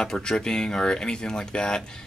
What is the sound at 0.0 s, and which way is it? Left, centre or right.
Speech, centre.